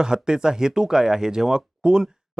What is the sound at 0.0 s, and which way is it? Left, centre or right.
Speech, right.